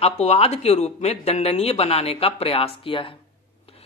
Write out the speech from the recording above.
अपवाद के रूप में दंडनीय बनाने का प्रयास किया है।